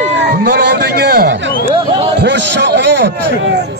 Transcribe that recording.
Bundan oldingi qo'shsha ot.